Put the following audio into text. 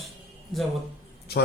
যাবত।